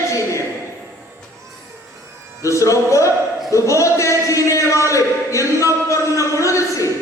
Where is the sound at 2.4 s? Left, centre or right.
Left.